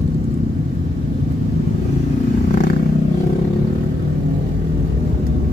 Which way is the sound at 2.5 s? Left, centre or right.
Left.